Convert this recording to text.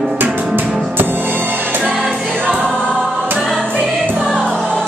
Imagine all the people.